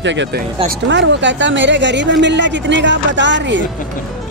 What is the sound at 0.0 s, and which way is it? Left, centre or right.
A woman's voice, right.